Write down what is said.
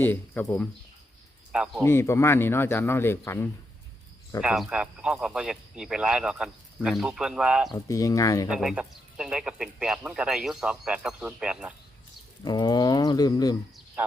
ครับผม ครับผม มีประมาณนี้เนาะอาจารย์เนาะเลขฝัน ครับผม ครับครับห้องก็บ่อยากตีไปหลายดอกคัน แม่น คันผู้เพิ่นว่า เอาตีง่ายๆเลยครับผม จังไดก็เป็น8มันก็ได้อยู่28กับ08นะ อ๋อลืมลืม ครั